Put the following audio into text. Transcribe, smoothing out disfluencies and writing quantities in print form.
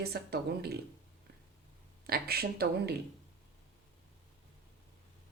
ಆಗಿ ತಗೊಂಡಿಲ್ಲ, ಆ್ಯಕ್ಷನ್ ತಗೊಂಡಿಲ್ಲ.